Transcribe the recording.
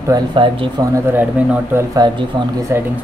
12 5G phone है तो Redmi Note 12 5G phone की सेटिंग्स।